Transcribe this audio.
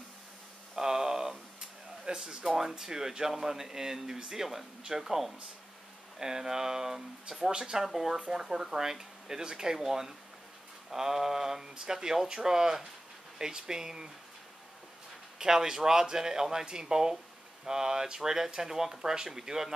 This is going to a gentleman in New Zealand, Joe Combs. And it's a 4600 bore, 4¼ crank. It is a K1. It's got the Ultra H-beam Callies rods in it, L19 bolt. It's right at 10 to 1 compression. We do have